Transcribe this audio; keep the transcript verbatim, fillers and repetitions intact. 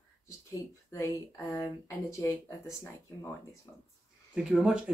Just keep the um, energy of the snake in mind this month. Thank you very much.